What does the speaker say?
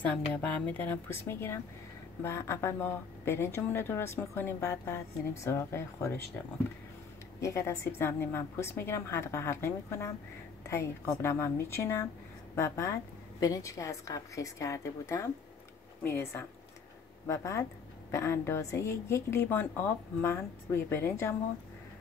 زمینی ها برمیدارم، پوست می‌گیرم و اول ما برنجمون رو درست می‌کنیم، بعد می‌ریم سراغ خورشتمون. یک عدد سیب زمینی من پوست می‌گیرم، حلقه حلقه می‌کنم، تای قابلمم میچینم و بعد برنج که از قبل خیس کرده بودم می‌ریزم و بعد به اندازه یک لیوان آب من روی برنجم.